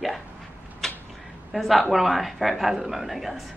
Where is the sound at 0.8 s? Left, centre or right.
Centre.